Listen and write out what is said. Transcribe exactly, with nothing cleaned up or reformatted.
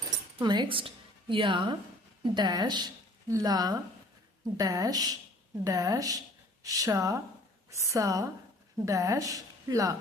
Next ಯ dash ಲ dash dash ಶ ಸ ಡ್ಯಾಶ್ ಳ.